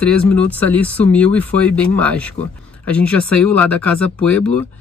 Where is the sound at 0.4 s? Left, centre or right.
Centre.